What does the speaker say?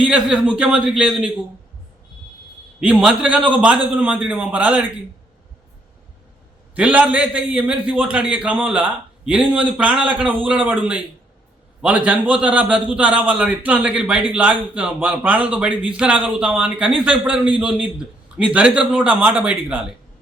Seriousness ముఖ్యమంత్రికి లేదు నీకు. నీ మంత్రి కన్నా ఒక బాధ్యత ఉన్న మంత్రిని పంపరాదాడికి. తెల్లారు లేతే ఈ ఎమ్మెల్సీ ఓట్లు అడిగే క్రమంలో 8 మంది ప్రాణాలు అక్కడ ఊగులడబడి ఉన్నాయి. వాళ్ళు చనిపోతారా బ్రతుకుతారా, వాళ్ళని ఎట్లా అందులోకి బయటికి లాగి వాళ్ళ ప్రాణాలతో బయటికి తీసుకురాగలుగుతామా అని కనీసం ఎప్పుడైనా నీ దరిద్రపు నోట ఆ మాట బయటికి రాలే.